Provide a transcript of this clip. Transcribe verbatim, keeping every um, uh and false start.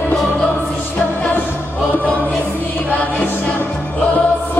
Mogący świątarz, o tobie zniwa wieśniak.